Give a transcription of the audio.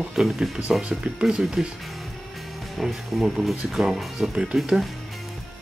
Хто не підписався, підписуйтесь. Ось, кому було цікаво, запитуйте.